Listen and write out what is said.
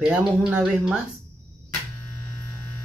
Veamos una vez más.